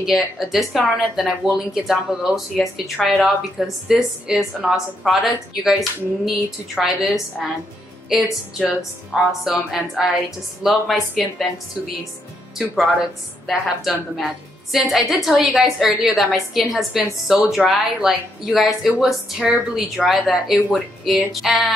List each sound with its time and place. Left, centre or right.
0.0 s a woman's voice: centre
12.5 s a woman's voice: centre